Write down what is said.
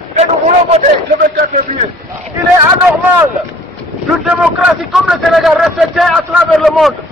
Et nous voulons voter le 24 février. Il est anormal d'une démocratie comme le Sénégal respectée à travers le monde.